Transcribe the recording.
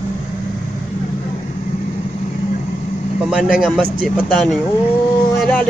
Pemandangan Masjid Petani. Oh, ada.